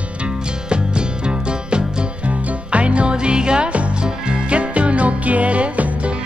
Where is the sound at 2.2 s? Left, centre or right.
Right.